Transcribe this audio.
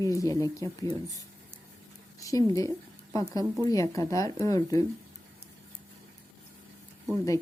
Bir yelek yapıyoruz. Şimdi bakın buraya kadar ördüm. Buradaki